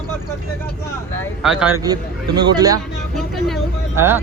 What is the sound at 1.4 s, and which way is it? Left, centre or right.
A man's voice, centre.